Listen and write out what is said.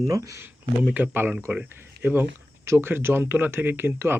ভূমিকা পালন করে এবং চোখের যন্ত্রণা থেকে কিন্তু।